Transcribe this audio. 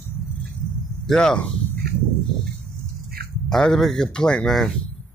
Yo, I have to make a complaint, man.